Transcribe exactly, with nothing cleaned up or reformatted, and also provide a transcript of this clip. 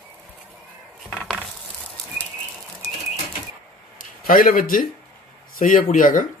கையில் வச்சு செய்யக்கூடியார்கள்.